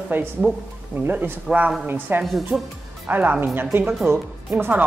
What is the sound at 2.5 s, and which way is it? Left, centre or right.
Speech, centre.